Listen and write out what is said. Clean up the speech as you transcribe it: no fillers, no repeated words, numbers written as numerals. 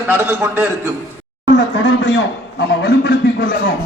நடந்து கொண்டே இருக்கு. தொடர்பையும் நம்ம வலுப்படுத்திக் கொள்ளணும்.